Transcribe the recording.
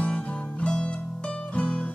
(no speech)